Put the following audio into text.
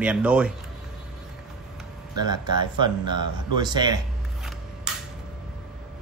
Đèn đôi. Đây là cái phần đuôi xe này.